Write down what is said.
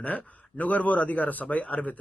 என நுகர்வோர் அதிகார சபை அறிவித்துள்ளது.